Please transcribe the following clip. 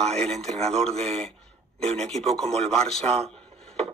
El entrenador de un equipo como el Barça.